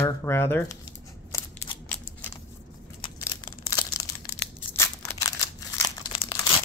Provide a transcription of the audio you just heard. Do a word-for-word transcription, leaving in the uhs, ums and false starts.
Rather.